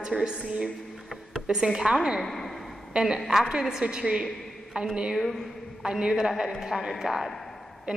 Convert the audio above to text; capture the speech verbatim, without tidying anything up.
To receive this encounter. And after this retreat, I knew, I knew that I had encountered God. And